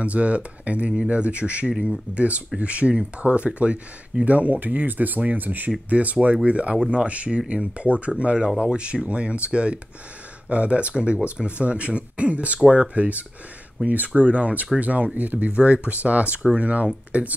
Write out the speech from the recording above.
Up, and then you know that you're shooting perfectly. You don't want to use this lens and shoot this way with it. I would not shoot in portrait mode. I would always shoot landscape. That's going to be what's going to function. This square piece, when you screw it on, it screws on. You have to be very precise screwing it on. It's